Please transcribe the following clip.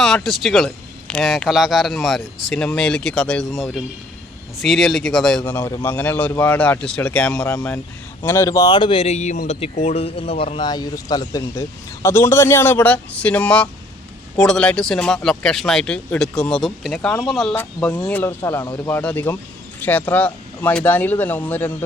ആർട്ടിസ്റ്റുകൾ, കലാകാരന്മാർ, സിനിമയിലേക്ക് കഥ എഴുതുന്നവരും സീരിയലിലേക്ക് കഥ എഴുതുന്നവരും അങ്ങനെയുള്ള ഒരുപാട് ആർട്ടിസ്റ്റുകൾ, ക്യാമറാമാൻ, അങ്ങനെ ഒരുപാട് പേര് ഈ മുണ്ടത്തിക്കോട് എന്ന് പറഞ്ഞ ഈ ഒരു സ്ഥലത്തുണ്ട്. അതുകൊണ്ട് തന്നെയാണ് ഇവിടെ സിനിമ കൂടുതലായിട്ട് സിനിമ ലൊക്കേഷനായിട്ട് എടുക്കുന്നതും. പിന്നെ കാണുമ്പോൾ നല്ല ഭംഗിയുള്ളൊരു സ്ഥലമാണ്. ഒരുപാട് അധികം ക്ഷേത്ര മൈതാനിയിൽ തന്നെ 1, 2,